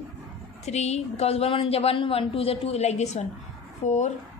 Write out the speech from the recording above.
3, because 1 1 1 1 2 2, like this one, 4.